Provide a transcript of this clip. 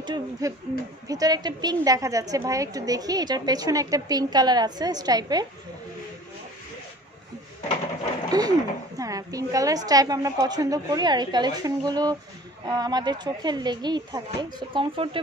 একটু ভিতরে একটা পিঙ্ক দেখা যাচ্ছে ভাই, একটু দেখি। এটার পেছনে একটা পিঙ্ক কালার আছে স্ট্রাইপের। হ্যাঁ, pink colour stripe আমরা পছন্দ করি, আর এই কালেকশনগুলো আমাদের চোখে লেগেই থাকে। So comfortable.